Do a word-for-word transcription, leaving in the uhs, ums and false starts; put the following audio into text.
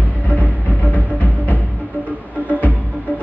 (no speech)